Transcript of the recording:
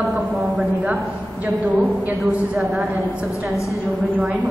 Compound बनेगा? जब दो या दो से ज़्यादा सब्सटेंसेस जो है ज्वाइन।